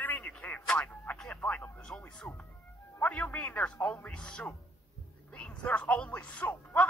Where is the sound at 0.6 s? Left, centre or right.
Centre.